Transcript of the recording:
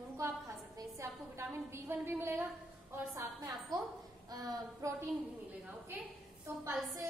उनको आप खा सकते हैं। इससे आपको विटामिन B1 भी मिलेगा और साथ में आपको प्रोटीन भी मिलेगा। ओके, तो पल्सेस।